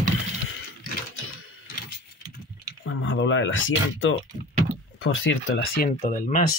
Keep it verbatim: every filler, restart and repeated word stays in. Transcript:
Vamos a doblar el asiento. Por cierto, el asiento del Max.